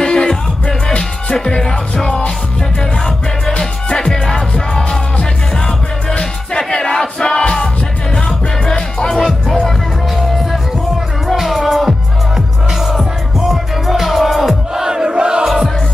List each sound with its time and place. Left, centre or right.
0.0 s music: centre
4.0 s music: centre
6.1 s music: centre
9.2 s music: centre
11.3 s music: centre
12.9 s music: centre
14.8 s crowd: centre